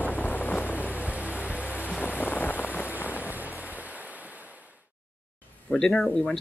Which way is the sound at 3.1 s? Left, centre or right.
Right.